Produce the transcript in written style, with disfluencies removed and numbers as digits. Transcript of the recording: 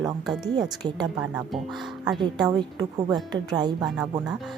লঙ্কা দিয়ে আজকে এটা বানাবো। আর এটাও একটু খুব একটা ড্রাই বানাবো না।